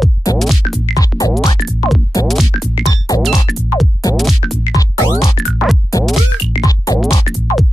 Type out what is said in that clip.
(no speech)